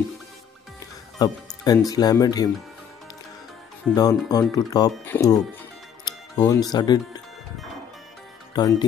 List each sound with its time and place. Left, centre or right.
0.7 s speech: centre
3.8 s speech: centre
8.5 s speech: centre